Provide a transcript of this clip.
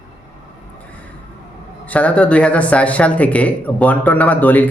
সাধারণত 2004 সাল থেকে বন্টননামা দলিল।